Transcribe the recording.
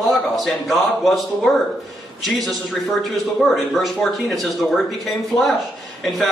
Logos, and God was the Word. Jesus is referred to as the Word. In verse 14 it says the Word became flesh. In fact,